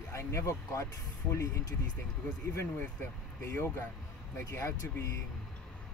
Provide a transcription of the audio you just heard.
I never got fully into these things because even with the yoga, like you have to be.